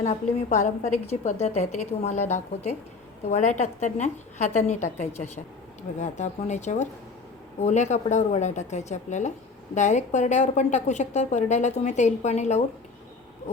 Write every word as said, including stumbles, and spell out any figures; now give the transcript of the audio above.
पण आपली मी पारंपरिक जी पद्धत आहे ते तुम्हाला दाखवते. तर वड्या टाकताना हाताने टाकायच्या अशा. बघा, आता आपण याच्यावर ओल्या कपड्यावर वड्या टाकायच्या. आपल्याला डायरेक्ट परड्यावर पण टाकू शकता. परड्याला तुम्ही तेल पाणी लावून.